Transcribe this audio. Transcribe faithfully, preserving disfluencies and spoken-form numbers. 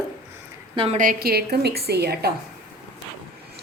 നമ്മുടെ cake mix ചെയ്യാം കേട്ടോ.